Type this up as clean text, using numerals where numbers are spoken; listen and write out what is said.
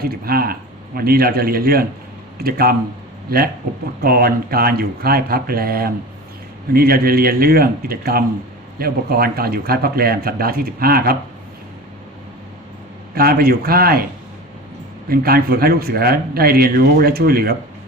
ที่ 15 วันนี้เราจะเรียนเรื่องกิจกรรมและอุปกรณ์การอยู่ค่ายพักแรม วันนี้เราจะเรียนเรื่องกิจกรรม และอุปกรณ์การอยู่ค่ายพักแรมสัปดาห์ที่ 15 ครับ การไปอยู่ค่าย เป็นการฝึกให้ลูกเสือได้เรียนรู้และช่วยเหลือ